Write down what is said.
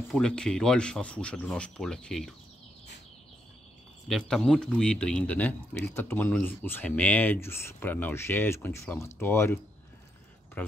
Polaqueiro, olha só a fuça do nosso polaqueiro. Deve estar muito doído ainda, né? Ele está tomando os remédios para analgésico, anti-inflamatório, para